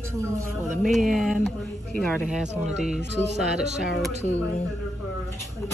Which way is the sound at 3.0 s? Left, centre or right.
Right.